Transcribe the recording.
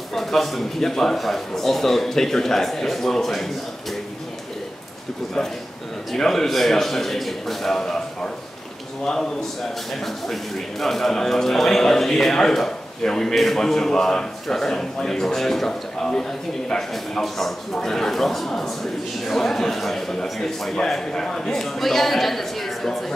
Custom price board. Also, take your tag. Just little things. You know there's a site where you can print out cards? There's a lot of little savage. Print tree. No. Yeah, we made a bunch of custom New York back house cards for It wasn't too expensive. I think it's $20 a pack. Well, you got an agenda too, so it's like.